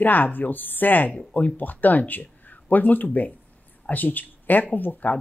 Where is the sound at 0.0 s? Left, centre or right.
Left.